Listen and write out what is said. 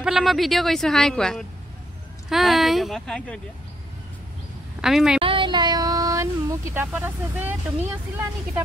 এইফালে মই ভিডিঅ' কৰিছোঁ, হাই কোৱা। হাই। আমি মাৰিম। হাই লায়ন, মোৰ কিতাপত আছে যে, তুমি আছিলা নি কিতাপ?